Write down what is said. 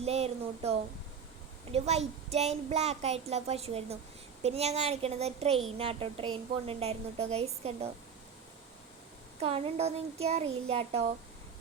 ഇല്ലായിരുന്നു കേട്ടോ. ഒരു white and black ആയിട്ടുള്ള പശുവായിരുന്നു. പിന്നെ ഞാൻ കാണിക്കണത് ട്രെയിനാട്ടോ. ട്രെയിൻ പോകുന്നുണ്ടായിരുന്നു കേട്ടോ ഗൈസ്. കണ്ടോ, കാണുന്നുണ്ടോയെന്ന് എനിക്ക് അറിയില്ല കേട്ടോ.